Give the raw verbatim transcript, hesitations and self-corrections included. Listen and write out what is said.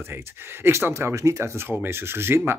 Het heet. Ik stam trouwens niet uit een schoolmeestersgezin, maar